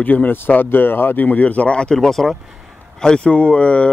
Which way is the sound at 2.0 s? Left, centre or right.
Centre.